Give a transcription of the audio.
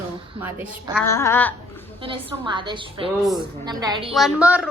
ಮಾದೇಶ್. ನನ್ನ ಹೆಸರು ಮಾದೇಶ್. ನಮ್ಮ daddy. One more.